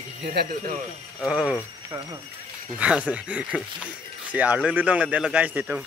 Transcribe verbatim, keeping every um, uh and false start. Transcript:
Oh. Si arlu lu long le delo guys ni tum.